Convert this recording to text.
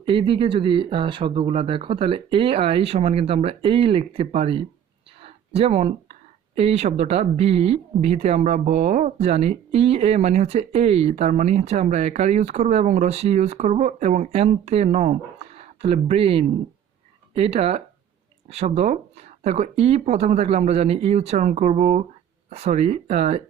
এইদিকে যদি শব্দগুলো দেখো, তাহলে এ I সমান কিন্তু আমরা এই লিখতে পারি। যেমন এই শব্দটা বি, ভিতে আমরা ব জানি, ই এ মানে হচ্ছে এই, তার মানে হচ্ছে আমরা একার ইউজ করব এবং রসি ইউজ করব এবং এনতে ন, তাহলে ব্রেন। এটা শব্দ দেখো, ই প্রথমে থাকলে আমরা জানি ই উচ্চারণ করব, সরি।